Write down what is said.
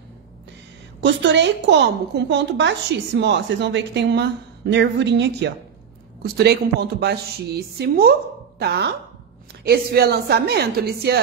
Costurei como? Com ponto baixíssimo, ó. Vocês vão ver que tem uma nervurinha aqui, ó. Costurei com ponto baixíssimo, tá? Esse fio é lançamento, Liciane.